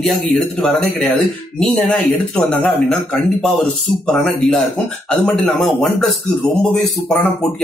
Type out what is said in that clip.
இந்தியாவுக்கு எடுத்துட்டு வரதே கிடையாது. Mi 9 எடுத்துட்டு வந்தாங்க அப்படின்னா கண்டிப்பா ஒரு சூப்பரான டீலா இருக்கும். அது மட்டும் இல்லாம ஒன் பிளஸ்க்கு ரொம்பவே சூப்பரான போட்டி.